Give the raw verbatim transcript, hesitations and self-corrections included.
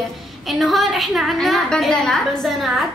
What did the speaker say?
انه هون إحنا عندنا بندانات. بندانات.